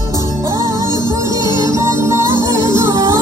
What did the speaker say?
Oy.